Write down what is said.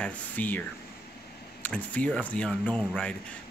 Had fear, and fear of the unknown, right?